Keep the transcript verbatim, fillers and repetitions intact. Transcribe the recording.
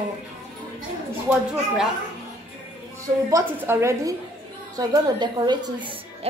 Wardrobe, right? So we bought it already. So we're gonna decorate it.